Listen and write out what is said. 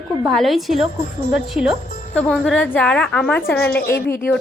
খুব ভালোই ছিল, খুব সুন্দর ছিল। তো বন্ধুরা, যারা আমার চ্যানেলে এই ভিডিও।